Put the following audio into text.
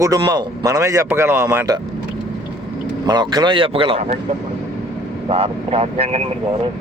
కుటుంబం మనమే చెప్పగలం ఆ మాట, మనం ఒక్కరమే చెప్పగలం. భారత రాజ్యాంగాన్ని మీరు.